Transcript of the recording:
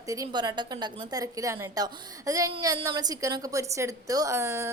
പത്തിരിയും പൊറോട്ട ഒക്കെ ഉണ്ടാക്കുന്ന തിരക്കിലാണ് കേട്ടോ. അത് കഴിഞ്ഞ് ഞാൻ നമ്മൾ ചിക്കനൊക്കെ പൊരിച്ചെടുത്തു.